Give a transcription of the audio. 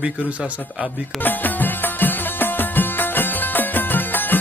भी करूँ, साथ साथ आप भी करो।